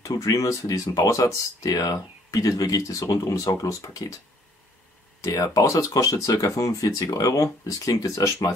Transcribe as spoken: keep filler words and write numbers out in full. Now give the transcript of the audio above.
Two Dreamers für diesen Bausatz, der bietet wirklich das rundum sorglos Paket. Der Bausatz kostet circa fünfundvierzig Euro. Das klingt jetzt erstmal